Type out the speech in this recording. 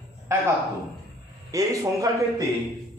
71। এই সংখ্যার ক্ষেত্রে।